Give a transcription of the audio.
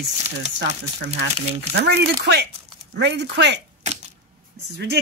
To stop this from happening, because I'm ready to quit. I'm ready to quit. This is ridiculous.